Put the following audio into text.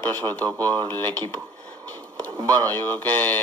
Pero sobre todo por el equipo. Bueno, yo creo que